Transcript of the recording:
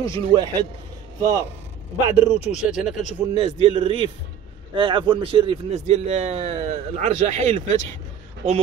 2-1. فبعض الروتوشات هنا كنشوفوا الناس ديال الريف، عفوا ماشي الريف، الناس ديال العرجه حي الفتح.